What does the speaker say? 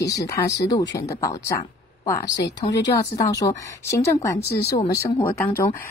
其实它是路权的保障。哇，所以同学就要知道说，行政管制是我们生活当中。